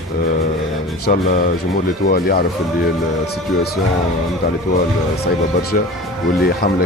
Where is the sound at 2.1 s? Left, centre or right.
Left.